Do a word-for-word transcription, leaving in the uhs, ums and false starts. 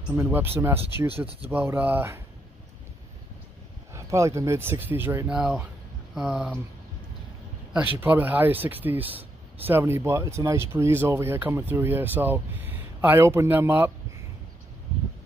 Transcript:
I'm in Webster, Massachusetts. It's about uh, probably like the mid sixties right now. Um, actually, probably the highest sixties, seventy, but it's a nice breeze over here coming through here. So I opened them up.